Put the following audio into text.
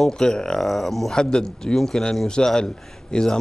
موقع محدد يمكن أن يساءل إذا.